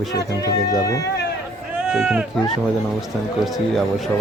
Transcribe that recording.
সেখান থেকে যাব। তো এখানে কিছু সময় যেন অবস্থান করছি, আবার সবাই।